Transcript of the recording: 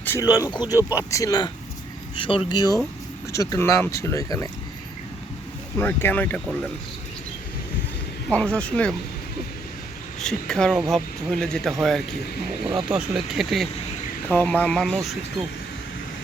ছিল, আমি খুঁজেও পাচ্ছি না। স্বর্গীয় কিছু একটা নাম ছিল এখানে। ওনারা কেন এটা করলেন? মানুষ আসলে শিক্ষার অভাব হইলে যেটা হয় আর কি, ওরা তো আসলে খেটে খাওয়া মানুষ একটু।